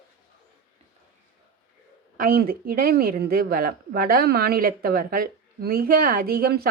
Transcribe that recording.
5. இடமிருந்து வலம். வட மாநிலத்தவர்கள் மிக அதிகம்.